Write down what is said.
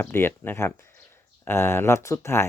ปเดตนะครับ ล็อตสุดท้าย